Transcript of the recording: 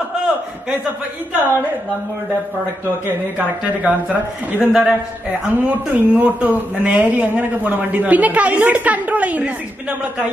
Guys, അപ്പൊ ഇതാണ് നമ്മളുടെ പ്രൊഡക്റ്റ്. ഓക്കെ, നീ കറക്റ്റ് ആയിട്ട് കാണിച്ചത്. ഇതെന്താ പറയാ, അങ്ങോട്ടും ഇങ്ങോട്ടും നേരെ അങ്ങനെയൊക്കെ പോണ വണ്ടി. പിന്നെ കയ്യിലോട്ട് control ചെയ്യുന്ന. പിന്നെ നമ്മളെ കൈ.